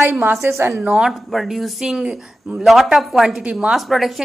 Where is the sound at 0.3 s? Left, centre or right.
Right.